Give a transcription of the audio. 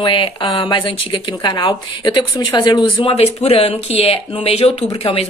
é a mais antiga aqui no canal, eu tenho o costume de fazer luzes uma vez por ano, que é no mês de outubro, que é o mês